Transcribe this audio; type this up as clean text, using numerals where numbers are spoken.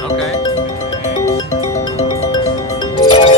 Okay.